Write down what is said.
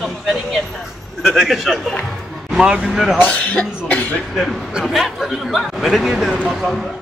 Verin yeter. İnşallah. Cuma günleri halk günümüz oluyor. Beklerim. Nerede oluyor lan? Belediyede makamda.